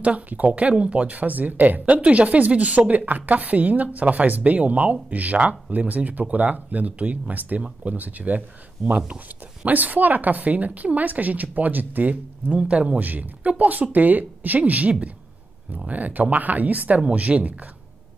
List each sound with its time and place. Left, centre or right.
0.0 s a woman's voice: right
8.9 s speech: centre
9.7 s a woman's voice: right